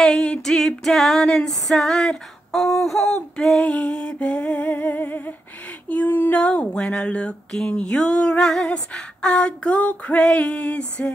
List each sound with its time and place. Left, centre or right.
0.0 s female singing: centre; by 6.4 s left
6.4 s female singing: centre